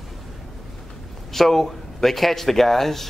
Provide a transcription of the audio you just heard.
So they catch the guys.